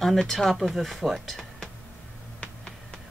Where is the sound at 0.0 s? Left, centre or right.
Centre.